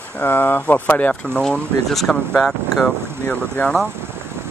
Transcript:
Well, Friday afternoon. We're just coming back near Ludhiana.